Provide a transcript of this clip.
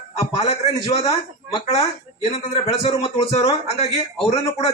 ಆ ಪಾಲಕರೇ ನಿಜವಾದ ಮಕ್ಕಳ ಏನಂತಂದ್ರೆ ಬೆಳೆಸೋರು ಮತ್ತು ಉಳಿಸೋರು. ಹಂಗಾಗಿ ಅವರನ್ನು ಕೂಡ.